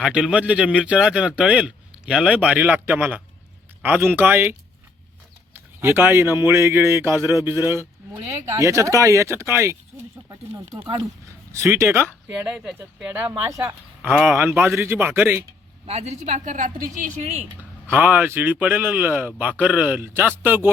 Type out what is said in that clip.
हॉटेलमधले ज्या मिरच्या राहते ना तळेल, ह्यालाही भारी लागत्या मला. अजून काय आहे? हे काय आहे ना, मुळे गिळे, गाजरं बिजरं. मुळे, गाजर. याच्यात काय, याच्यात काय? सोनू चपाती नंतर काढू. स्वीट आहे का? पेढा आहे त्याच्यात, पेढा, माशा. हा, आणि बाजरीची भाकर आहे. बाजरीची भाकर रात्रीची शिळी. हा, शिळी पडेल भाकर जास्त गोड.